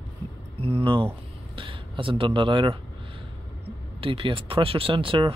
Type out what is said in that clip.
No, hasn't done that either. DPF pressure sensor.